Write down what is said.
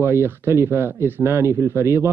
أن يختلف اثنان في الفريضة.